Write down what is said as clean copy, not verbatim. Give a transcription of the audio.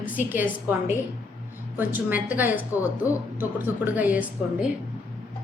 మిక్సీకి వేసుకోండి. కొంచెం మెత్తగా వేసుకోవద్దు, తొక్కుడు తొక్కుడుగా వేసుకోండి.